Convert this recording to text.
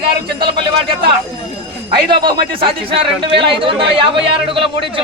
గారు చింతలపల్లి వారి చేత ఐదో బహుమతి సాధించిన 2556 అడుగుల 3 ఇంచుల.